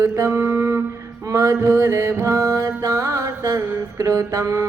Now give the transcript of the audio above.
મધુર ભાષા સંસ્કૃતમ.